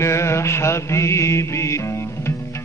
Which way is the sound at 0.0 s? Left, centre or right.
Left.